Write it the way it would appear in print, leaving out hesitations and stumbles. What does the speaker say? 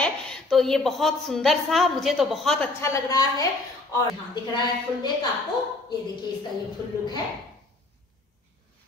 तो ये बहुत सुंदर सा, मुझे तो बहुत अच्छा लग रहा है। और हाँ, दिख रहा है फुल लुक आपको, ये देखिए इसका ये फुल लुक है।